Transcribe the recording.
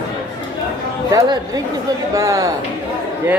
Tell her drink is not the bar.